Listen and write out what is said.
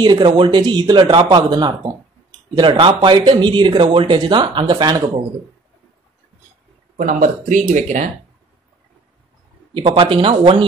இருக்கிற வோல்டேஜ் இதில் ட்ராப் ஆகுதுன்னு அர்த்தம். இதில் ட்ராப் ஆகிட்டு மீதி இருக்கிற வோல்டேஜ் தான் அங்கே ஃபேனுக்கு போகுது. இப்போ நம்பர் 3க்கு வைக்கிறேன். இப்போ பார்த்தீங்கன்னா 1.